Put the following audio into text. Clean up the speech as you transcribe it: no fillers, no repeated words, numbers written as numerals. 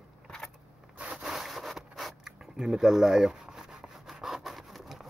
Ihmetellään jo.